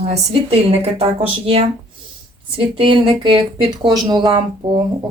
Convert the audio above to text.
Світильники також є. Світильники під кожну лампу.